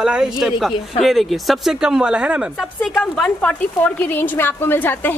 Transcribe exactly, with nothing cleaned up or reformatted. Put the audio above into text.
ये वाला है इस टाइप का। देखिए, हाँ ये देखिए सबसे कम वाला है ना मैम। सबसे कम एक सौ चौवालीस की रेंज में आपको मिल जाते हैं।